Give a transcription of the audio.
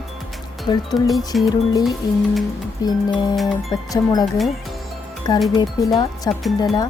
വെളുത്തുള്ളി, ചീരുള്ളി, പിന്നെ പച്ചമുളക്, കറിവേപ്പില, ചപ്പിന്റെ ഇല.